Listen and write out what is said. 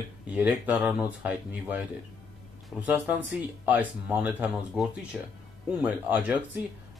3 տարրանոց հայտնի վայրեր։ Ռուսաստանցի այս մանեթանոց գործիչը ում էլ աջակցի,